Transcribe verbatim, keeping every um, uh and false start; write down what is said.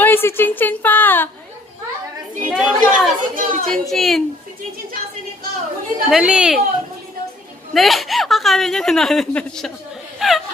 Uy, si Chinchin pa! Si Chinchin. Si Chinchin tsaka si Nicole. Dali. Dali. Akala niya nanalo na siya.